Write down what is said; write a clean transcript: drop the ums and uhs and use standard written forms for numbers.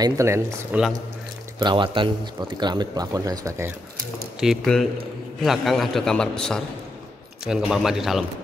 Maintenance ulang, di perawatan seperti keramik, plafon dan sebagainya. Di belakang ada kamar besar dengan kamar mandi dalam.